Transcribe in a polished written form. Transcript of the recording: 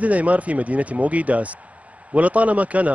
نيمار في مدينة موغي داس، ولطالما كان.